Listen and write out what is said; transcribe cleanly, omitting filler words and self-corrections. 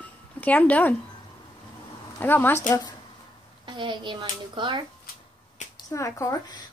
Okay, I'm done. I got my stuff. I gotta get my new car. It's not a car.